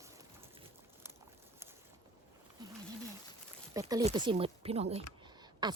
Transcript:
แบตเตอรี่ก็สิหมดพี่น้องเอ้ย อาจ